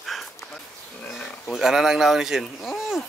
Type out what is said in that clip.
Ano nang naong ni Shin?